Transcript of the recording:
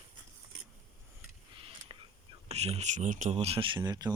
Çok güzel sular da var, her şeyler de var.